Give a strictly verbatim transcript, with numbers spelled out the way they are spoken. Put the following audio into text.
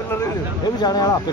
ये भी जाने वाला।